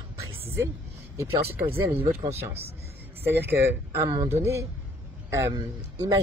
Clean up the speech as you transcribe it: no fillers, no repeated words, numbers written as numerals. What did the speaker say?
Préciser. Et puis ensuite, comme je disais, le niveau de conscience. C'est-à-dire qu'à un moment donné,